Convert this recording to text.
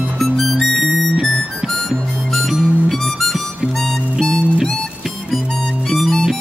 (no speech)